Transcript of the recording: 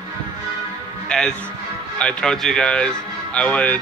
As I told you guys, I wanted